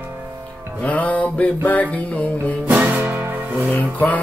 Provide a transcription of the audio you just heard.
I'll be back in the wind when I cry.